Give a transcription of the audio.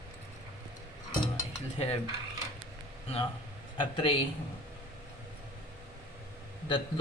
You should have, no, a tray that.